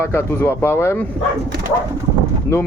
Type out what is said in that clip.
Taka tu złapałem. Numer.